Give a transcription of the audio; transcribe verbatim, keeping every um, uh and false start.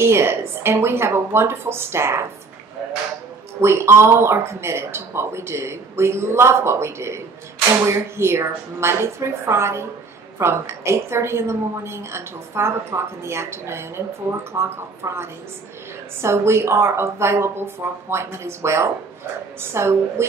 Is, and we have a wonderful staff. We all are committed to what we do. We love what we do, and we're here Monday through Friday from eight thirty in the morning until five o'clock in the afternoon and four o'clock on Fridays. So we are available for appointment as well. So we